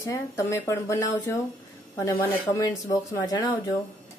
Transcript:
છે. તમે પણ બનાવજો અને મને કમેન્ટ્સ બોક્સમાં જણાવજો.